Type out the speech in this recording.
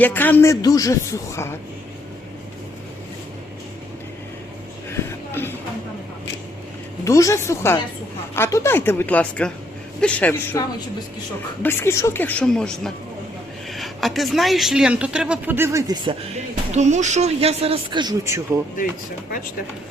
Яка не дуже суха. Дуже суха? Не суха. А то дайте, будь ласка, дешевшу. Кишками чи без кишок? Без кишок, якщо можна. А ти знаєш, Лен, то треба подивитися. Тому що я зараз скажу чого. Дивіться, бачите?